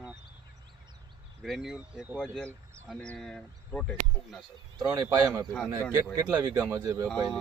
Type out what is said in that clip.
Granule, એક્વાજેલ અને પ્રોટેક ફૂગનાશક. ત્રણેય પાયામાં આપી. અને ત્રણેય પાયામાં. કેટલા વીઘામાં જે અપાયેલી?